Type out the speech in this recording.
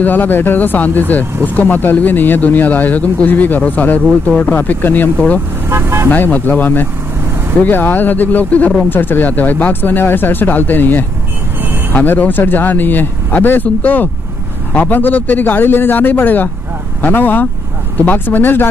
वाला बैठा रहता शांति से, उसको मतलब भी नहीं है दुनियादारी से। तुम कुछ भी करो, सारे रूल तोड़ो, ट्रैफिक का नियम तोड़ो, नहीं मतलब हमें, क्योंकि आज अधिक लोग तो इधर रॉन्ग साइड चले जाते हैं भाई, बाक्स बने वाले साइड से डालते नहीं है, हमें रॉन्ग साइड जाना नहीं है। अबे सुन तो, अपन को तो तेरी गाड़ी लेने जाना ही पड़ेगा है ना वहाँ, तो बाक्स बने से।